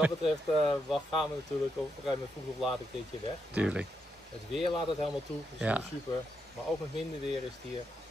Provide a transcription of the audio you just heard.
Dat betreft gaan we natuurlijk op een gegeven moment vroeg of laat een keertje weg. Tuurlijk. Het weer laat het helemaal toe, dus super. Maar ook met minder weer is het hier.